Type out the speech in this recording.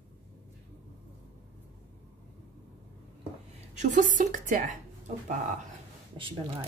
شوفوا السمك تاعه، اوبا ماشي بان غاية.